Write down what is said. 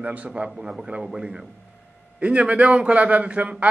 Dal sofa bunga bakala bo balinga. Inye me de won kola ta tem.